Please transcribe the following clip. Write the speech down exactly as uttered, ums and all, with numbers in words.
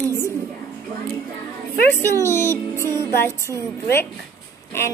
Easy. First, you'll need two by two brick and